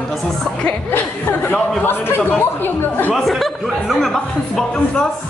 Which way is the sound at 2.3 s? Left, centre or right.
Left.